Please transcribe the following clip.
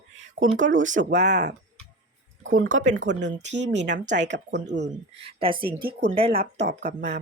คุณก็รู้สึกว่า คุณก็เป็นคนหนึ่งที่มีน้ำใจกับคนอื่น แต่สิ่งที่คุณได้รับตอบกลับมา